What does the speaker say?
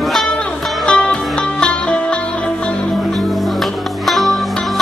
(no speech)